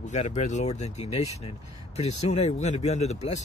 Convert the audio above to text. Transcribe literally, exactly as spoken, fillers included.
We gotta bear the Lord's indignation, and pretty soon, hey, we're gonna be under the blessing.